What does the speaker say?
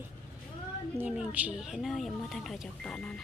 Nyiaj me ntsis thiab na, yuav muag tag nrho cov pam no na.